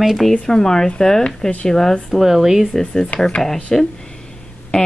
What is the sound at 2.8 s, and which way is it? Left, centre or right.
Speech, centre.